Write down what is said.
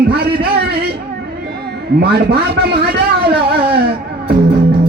Gandhari Devi ಮಾಡಬಾರ್ದ ಮಾಡ್ಯಾಳ.